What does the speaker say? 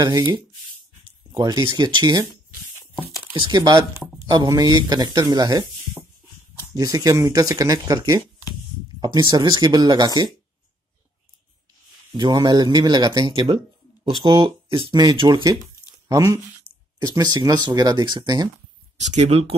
है ये क्वालिटी इसकी अच्छी है। इसके बाद अब हमें ये कनेक्टर मिला है, जिसे कि हम मीटर से कनेक्ट करके अपनी सर्विस केबल लगा के, जो हम LNB में लगाते हैं केबल, उसको इसमें जोड़ के हम इसमें सिग्नल्स वगैरह देख सकते हैं। इस केबल को।